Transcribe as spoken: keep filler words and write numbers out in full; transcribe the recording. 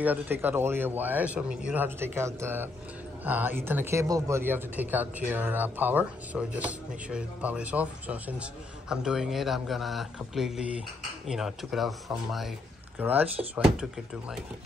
You have to take out all your wires. I mean, you don't have to take out the uh, Ethernet cable, but you have to take out your uh, power. So just make sure the power is off. So since I'm doing it, I'm gonna completely, you know, took it out from my garage. So I took it to my